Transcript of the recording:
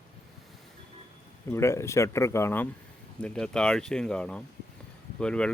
ഇവിടെ ഷട്ടർ കാണാം, ഇതിന്റെ താഴ്ചയും കാണാം. അതുപോലെ വെള്ളം.